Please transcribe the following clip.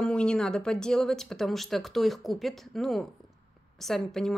И не надо подделывать, потому что кто их купит, ну, сами понимаете.